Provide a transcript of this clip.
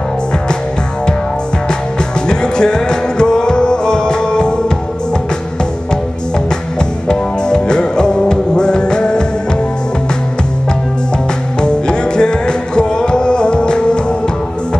You can go your own way. You can call.